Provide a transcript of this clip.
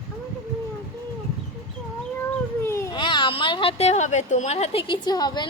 হ্যাঁ, আমার হাতে হবে, তোমার হাতে কিছু হবে।